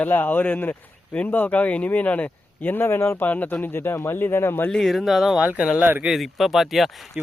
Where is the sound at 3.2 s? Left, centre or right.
Left.